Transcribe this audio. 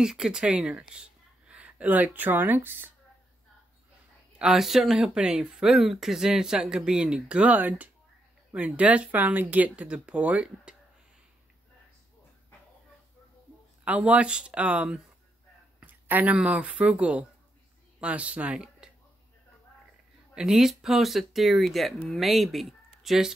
Containers, electronics. I certainly hope it ain't food, because then it's not going to be any good when it does finally get to the port. I watched Animal Frugal last night, and he's posted a theory that maybe, just